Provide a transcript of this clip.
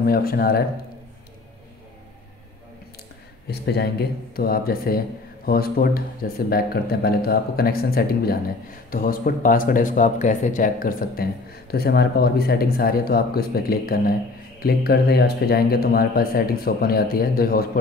में ऑप्शन आ रहा है, इस पे जाएंगे तो आप जैसे हॉटस्पॉट जैसे बैक करते हैं पहले तो आपको कनेक्शन सेटिंग भी जाना है। तो हॉटस्पॉट पासवर्ड है उसको आप कैसे चेक कर सकते हैं। तो जैसे हमारे पास और भी सेटिंग्स आ रही है तो आपको इस पर क्लिक करना है। क्लिक करते ही इस पर जाएंगे तो हमारे पास सेटिंग्स ओपन हो जाती है। जो हॉटस्पॉट।